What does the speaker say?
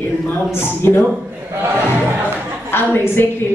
And moms, you know? I'm exactly.